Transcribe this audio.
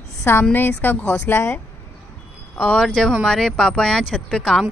सामने इसका घोंसला है और जब हमारे पापा यहाँ छत पे काम